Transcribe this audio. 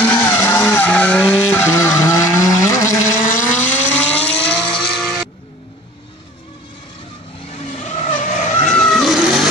(no speech)